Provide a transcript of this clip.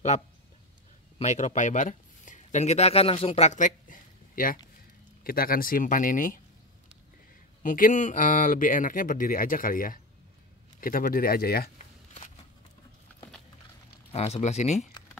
Lap microfiber. Dan kita akan langsung praktek ya. Kita akan simpan ini. Mungkin lebih enaknya berdiri aja kali ya. Kita berdiri aja ya. Sebelah sini.